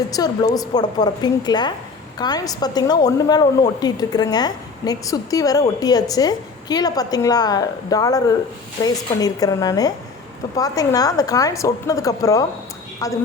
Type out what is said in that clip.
வச்சு ஒரு ப்ளவுஸ் போட போகிற பிங்க்கில் காயின்ஸ் பார்த்திங்கன்னா ஒன்று மேலே ஒன்று ஒட்டிகிட்ருக்குறேங்க. நெக் சுற்றி வர ஒட்டியாச்சு. கீழே பார்த்தீங்களா டாலர் ட்ரேஸ் பண்ணியிருக்கிறேன் நான். இப்போ பார்த்தீங்கன்னா அந்த காயின்ஸ் ஒட்டினதுக்கப்புறம் அது.